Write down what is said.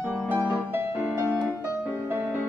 (no speech)